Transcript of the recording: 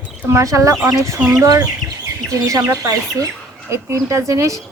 তো মাশাআল্লাহ অনেক সুন্দর জিনিস আমরা পাইছি। এই তিনটা জিনিস।